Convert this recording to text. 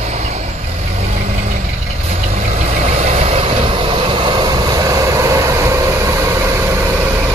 (no speech)